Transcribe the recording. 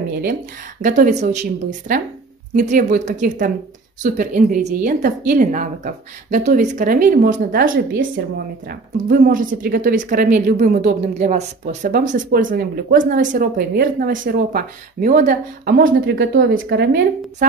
Готовится очень быстро, не требует каких-то супер ингредиентов или навыков. Готовить карамель можно даже без термометра. Вы можете приготовить карамель любым удобным для вас способом с использованием глюкозного сиропа, инвертного сиропа, меда, а можно приготовить карамель.